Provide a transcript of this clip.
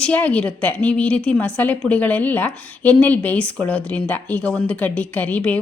ರುಚಿಯಾಗಿರುತ್ತೆ ನೀವು ಈ ರೀತಿ ಮಸಾಲೆ ಪುಡಿಗಳೆಲ್ಲ ಎಣ್ಣೆಲಿ ಬೇಯಿಸ್ಕೊಳ್ಳೋದ್ರಿಂದ. ಈಗ ಒಂದು ಕಡ್ಡಿ ಕರಿಬೇವು.